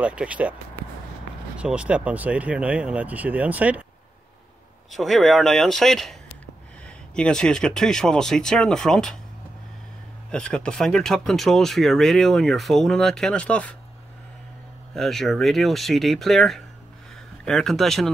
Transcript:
Electric step. So we'll step inside here now and let you see the inside. So here we are now inside. You can see it's got two swivel seats here in the front. It's got the fingertip controls for your radio and your phone and that kind of stuff. There's your radio, CD player, air conditioning.